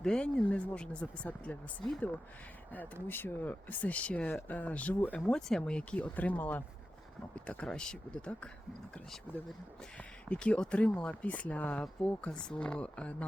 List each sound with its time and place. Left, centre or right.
0.0 s speech: centre
0.4 s speech: left
1.5 s speech: left
2.7 s speech: left
5.2 s speech: centre
6.1 s speech: left
10.2 s speech: left
11.8 s speech: centre